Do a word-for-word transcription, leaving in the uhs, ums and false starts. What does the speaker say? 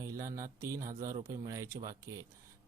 महिलांना तीन हजार रुपये मिळायचे बाकी आहेत.